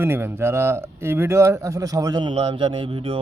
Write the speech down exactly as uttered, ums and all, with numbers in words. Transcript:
নেবেন। যারা এই ভিডিও আসলে সবার জন্য নয়, আমি জানি এই ভিডিও।